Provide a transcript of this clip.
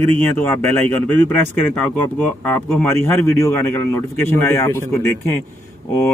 रही हैं तो आप बेल आइकन पे भी प्रेस करें ताकि आपको हमारी हर वीडियो का आने का नोटिफिकेशन आए, आप उसको देखें। और।